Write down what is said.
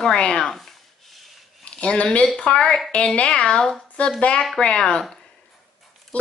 Ground in the mid part, and now the background.